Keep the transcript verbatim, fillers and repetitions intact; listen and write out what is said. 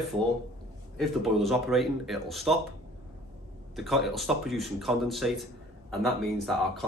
Therefore, if the boiler's operating, it'll stop. The it'll stop producing condensate, and that means that our